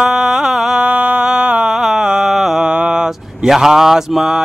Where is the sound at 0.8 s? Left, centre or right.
Right.